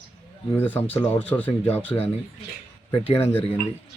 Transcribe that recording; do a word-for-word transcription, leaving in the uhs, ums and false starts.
వివిధ సంస్థలు outsourcing jobs కానీ పెట్టియడం జరిగింది.